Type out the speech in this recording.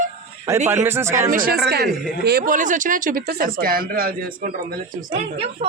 అది permission scan. Permission scan. ఏ police వచ్చినా చూపిస్తే సరిపోతుంది. స్కానర్ వాళ్ళు చేసుకుంటారు, అందరూ చూసుకుంటారు.